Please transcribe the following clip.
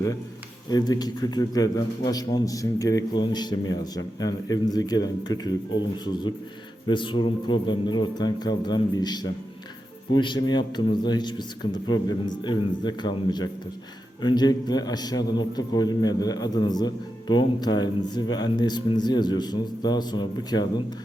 Evdeki kötülüklerden ulaşmanız için gerekli olan işlemi yazacağım. Yani evinize gelen kötülük, olumsuzluk ve sorun problemleri ortadan kaldıran bir işlem. Bu işlemi yaptığımızda hiçbir sıkıntı probleminiz evinizde kalmayacaktır. Öncelikle aşağıda nokta koyduğum yerlere adınızı, doğum tarihinizi ve anne isminizi yazıyorsunuz. Daha sonra bu kağıdın